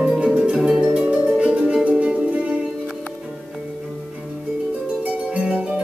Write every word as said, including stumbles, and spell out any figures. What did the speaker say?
(no speech)